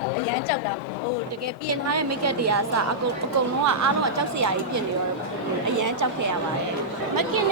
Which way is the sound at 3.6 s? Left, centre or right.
Right.